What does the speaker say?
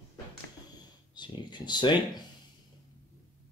So you can see.